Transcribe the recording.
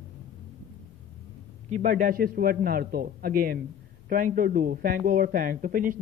Kiba dashes toward Naruto again, trying to do fang over fang to finish